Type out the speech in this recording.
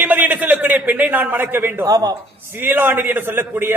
ஸ்ரீமதி என்று சொல்லக்கூடிய பெண்ணை நான் மணக்க வேண்டும். ஆமா. சீலாநிதி என்று சொல்லக்கூடிய